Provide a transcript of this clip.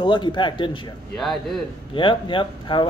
A lucky pack, didn't you? Yeah, I did. Yep. How